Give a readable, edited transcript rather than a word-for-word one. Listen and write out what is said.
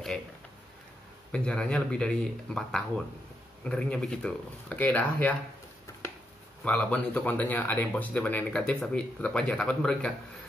Penjaranya lebih dari 4 tahun. Ngerinya begitu. Oke dah ya. Walaupun itu kontennya ada yang positif, ada yang negatif, tapi tetap aja takut mereka.